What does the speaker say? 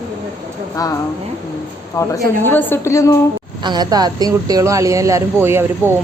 ആ, ഓട്ടോറിക്ഷ ഇനി ബസ് കിട്ടില്ലെന്നു. അങ്ങനെ താത്തയും കുട്ടികളും അളിയനും എല്ലാവരും പോയി. അവർ പോകും.